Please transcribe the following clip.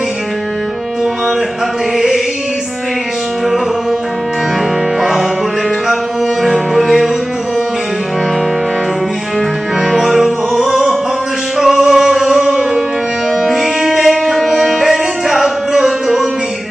তোমার হাতেই শ্রেষ্ঠ। পাগল ঠাকুর হলেও তুমি তুমি পরমহংস, বিবেক বোধের জাগ্রত বীর।